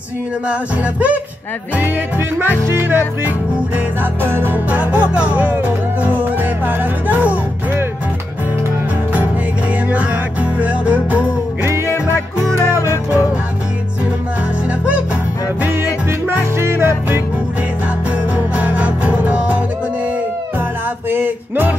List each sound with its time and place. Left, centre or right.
0.5 s music: centre
4.6 s music: centre
10.6 s music: centre
12.4 s music: right
15.8 s music: right
18.3 s music: centre
21.1 s music: right